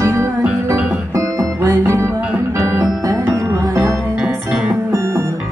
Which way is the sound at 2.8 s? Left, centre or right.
Right.